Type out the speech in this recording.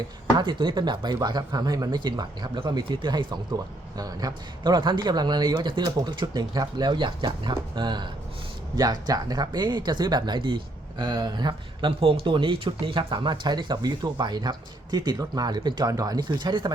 พลาสติกตัวนี้เป็นแบบไวๆครับทำให้มันไม่กินวัตต์นะครับแล้วก็มีtweeter ให้ 2 ตัวนะครับสำหรับท่านที่กำลังลังเลว่าจะซื้อลำโพงสักชุดหนึ่งครับแล้วอยากจะนะครับ อยากจะนะครับเอ๊ะจะซื้อแบบไหนดี นะครับลำโพงตัวนี้ชุดนี้ครับสามารถใช้ได้กับวิทยุทั่วไปนะครับที่ติดรถมาหรือเป็นจอ Android นี่คือใช้ได้สบาย